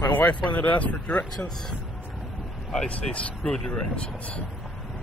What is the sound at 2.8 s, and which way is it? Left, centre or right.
Speech, left.